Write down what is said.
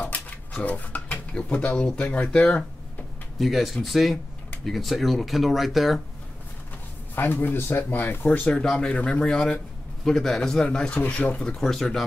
So you'll put that little thing right there. You guys can see. You can set your little Kindle right there. I'm going to set my Corsair Dominator memory on it. Look at that. Isn't that a nice little shelf for the Corsair Dominator?